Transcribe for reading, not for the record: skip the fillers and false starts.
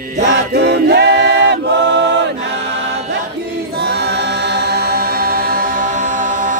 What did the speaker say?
Byatumye mbona agakiza.